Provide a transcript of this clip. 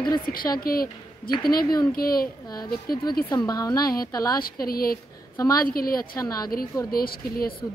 शिक्षा के जितने भी उनके व्यक्तित्व की संभावना है, तलाश करिए एक समाज के लिए अच्छा नागरिक और देश के लिए।